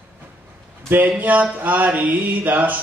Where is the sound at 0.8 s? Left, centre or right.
Right.